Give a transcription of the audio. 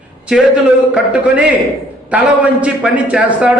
చేతులు కట్టుకొని తల వంచి పని చేస్తాడు.